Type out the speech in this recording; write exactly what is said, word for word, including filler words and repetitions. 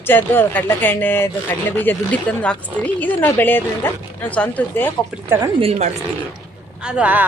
ಅದು ಕಡಲೆಕಾಯಿ ಎಣ್ಣೆದು ಕಡಲೆ ಬೀಜ ದುಡ್ಡಿಗೆ ತಂದು ಹಾಕಿಸ್ತೀವಿ. ಇದು ನಾವು ಬೆಳೆಯೋದ್ರಿಂದ ನಮ್ಮ ಸ್ವಂತದ್ದೇ ಕೊಬ್ಬರಿ ತಗೊಂಡು ಮಿಲ್ ಮಾಡಿಸ್ತೀವಿ. ಅದು.